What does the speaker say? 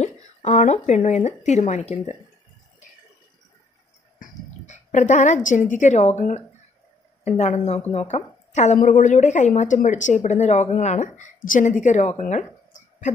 ആണോ പെണ്ണോ എന്ന് തീരുമാനിക്കുന്നത്. പ്രധാന ജനിതക രോഗങ്ങൾ എന്താണെന്ന് നമുക്ക് നോക്കാം. തലമുറകളിലൂടെ കൈമാറ്റം ചെയ്യപ്പെടുന്ന രോഗങ്ങളാണ് ജനിതക രോഗങ്ങൾ.